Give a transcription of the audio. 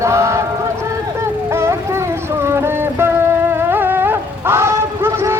খুশিতে একই সুরে বল, খুশি।